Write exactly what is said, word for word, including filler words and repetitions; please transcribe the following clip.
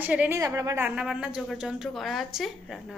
সেরে নিই, তারপর আবার রান্না বান্নার জোগাড় যন্ত্র করা আছে, রান্না।